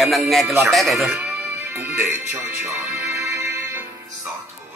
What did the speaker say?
Em đang nghe cái loa test này thôi. Cũng để cho tròn. Gió thổi.